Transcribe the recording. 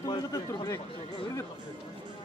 Ыргытып тур, бирек. Ыргыт.